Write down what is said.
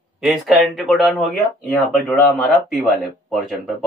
ये इसका एंटीकोडॉन हो गया, यहाँ पर जुड़ा हमारा पी वाले पोर्शन पे।